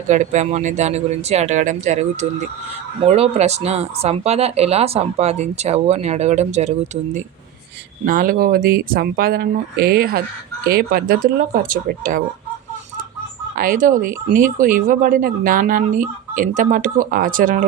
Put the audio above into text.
గడిపాము అనే దాని గురించి అడగడం జరుగుతుంది. మూడో ప్రశ్న, సంపద ఎలా సంపాదించావు అని అడగడం జరుగుతుంది. నాలుగవది, సంపాదనను ఏ పద్ధతుల్లో ఖర్చు పెట్టావు? ఐదవది, నీకు ఇవ్వబడిన జ్ఞానాన్ని ఎంత మటుకు ఆచరణలో.